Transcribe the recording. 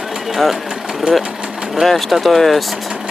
A reszta to jest.